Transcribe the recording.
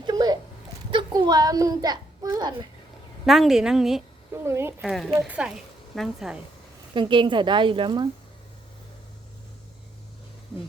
จะไม่จะกลัวมันจะเปื้อน นั่งดินั่งนี้ ตรงนี้ เออ มันใส่ นั่งใส่กางเกงใส่ได้อยู่แล้วมั้ง